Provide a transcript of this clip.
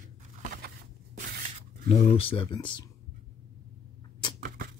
No sevens.